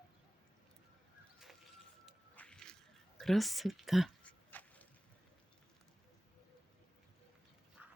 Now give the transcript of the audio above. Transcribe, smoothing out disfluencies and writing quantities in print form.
Красота.